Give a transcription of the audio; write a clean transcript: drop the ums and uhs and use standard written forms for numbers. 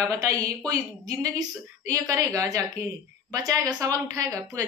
बताइए, कोई जिंदगी ये करेगा, जाके बचाएगा, सवाल उठाएगा पूरा।